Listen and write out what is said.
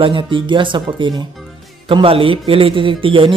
Jumlahnya 3 seperti ini. Kembali, pilih titik 3 ini.